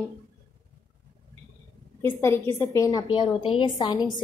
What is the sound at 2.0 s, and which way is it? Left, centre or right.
A woman's voice, centre.